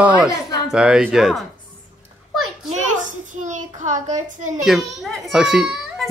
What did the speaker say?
Very good. Wait, new city, new car. Go to the next. Hugsy.